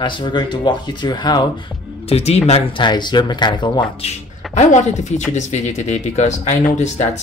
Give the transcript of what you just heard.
As we're going to walk you through how to demagnetize your mechanical watch. I wanted to feature this video today because I noticed that